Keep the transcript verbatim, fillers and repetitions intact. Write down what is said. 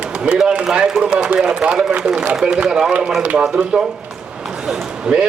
మీలాంటి నాయకుడు మాకు ఇవాళ పార్లమెంటు అభ్యర్థిగా రావడం అనేది మా అదృష్టం. మేము.